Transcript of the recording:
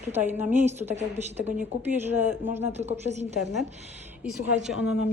Tutaj na miejscu, tak jakby się tego nie kupi, że można tylko przez internet. I słuchajcie, ona nam